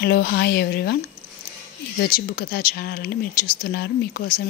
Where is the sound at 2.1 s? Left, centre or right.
Left.